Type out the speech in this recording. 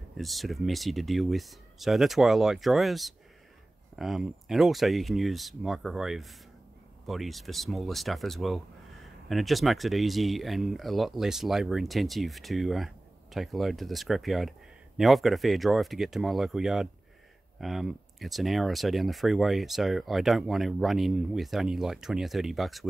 It's sort of messy to deal with. So that's why I like dryers. And also you can use microwave bodies for smaller stuff as well. And it just makes it easy and a lot less labor intensive to take a load to the scrapyard. Now I've got a fair drive to get to my local yard. It's an hour or so down the freeway, so I don't want to run in with only like 20 or 30 bucks.